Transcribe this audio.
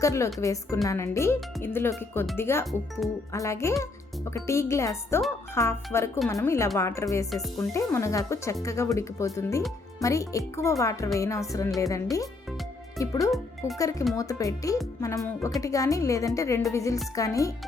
కుక్కర్లోకి వేసుకున్నానండి. ఇందులోకి కొద్దిగా ఉప్పు, అలాగే ఒక టీ గ్లాస్తో హాఫ్ వరకు మనం ఇలా వాటర్ వేసేసుకుంటే మునగాకు చక్కగా ఉడికిపోతుంది. మరి ఎక్కువ వాటర్ వేయనవసరం లేదండి. ఇప్పుడు కుక్కర్కి మూత పెట్టి మనము ఒకటి కానీ లేదంటే 2 విజిల్స్ కానీ.